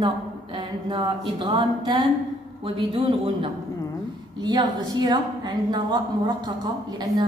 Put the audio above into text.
عندنا إدغام تام وبدون غنة. ليغفر عندنا راء مرققة لأنها.